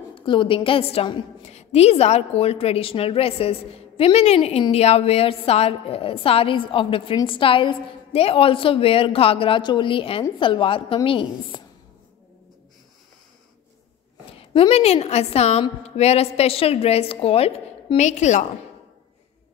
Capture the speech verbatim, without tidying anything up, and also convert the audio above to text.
Clothing custom. These are called traditional dresses. Women in India wear sar- saris of different styles. They also wear ghagra choli and salwar kameez. Women in Assam wear a special dress called mekhla.